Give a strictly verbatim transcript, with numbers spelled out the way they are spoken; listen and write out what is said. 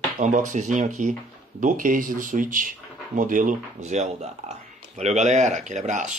Unboxingzinho aqui do case do Switch modelo Zelda. Valeu, galera, aquele abraço.